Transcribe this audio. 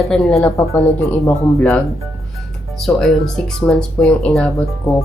Nila napapanood yung iba kong vlog. So, ayun, 6 months po yung inabot ko.